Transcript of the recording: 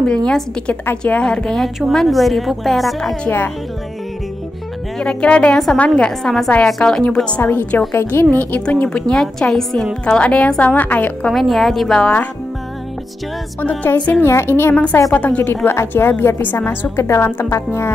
Ambilnya sedikit aja, harganya cuma 2000 perak aja. Kira-kira ada yang sama nggak sama saya kalau nyebut sawi hijau kayak gini itu nyebutnya caisin? Kalau ada yang sama, ayo komen ya di bawah. Untuk caisinnya ini emang saya potong jadi dua aja biar bisa masuk ke dalam tempatnya.